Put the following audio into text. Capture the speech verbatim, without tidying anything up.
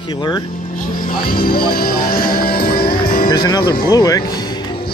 Here's another Buick.